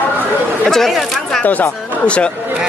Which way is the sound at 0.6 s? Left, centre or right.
Centre.